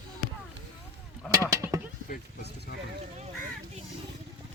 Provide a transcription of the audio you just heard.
First சாப்பிடுங்க.